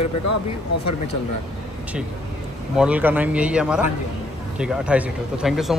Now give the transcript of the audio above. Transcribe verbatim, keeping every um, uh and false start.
रुपये का अभी ऑफर में चल रहा है। ठीक है, मॉडल का नाम यही है हमारा। हाँ जी, हाँ जी। ठीक है, अट्ठाईस लीटर। तो thank you so much.